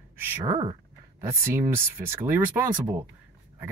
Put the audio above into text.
Sure, that seems fiscally responsible.